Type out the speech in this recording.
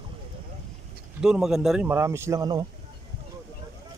Doon maganda rin, marami silang ano.